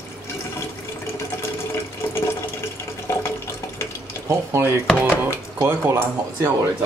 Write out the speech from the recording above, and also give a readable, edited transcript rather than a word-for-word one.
好，我哋過一過冷河之後，我哋就。